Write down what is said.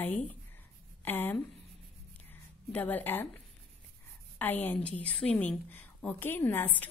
I M double M I N G, swimming. Okay, next.